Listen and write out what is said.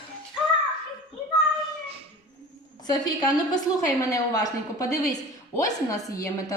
Софійка, ну послухай мене уважненько, подивись, ось у нас є металевий.